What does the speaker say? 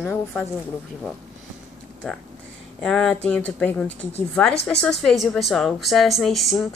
Não vou fazer um grupo de volta. Tá. Ah, tem outra pergunta aqui que várias pessoas fez, viu, pessoal? Eu selecionei 5.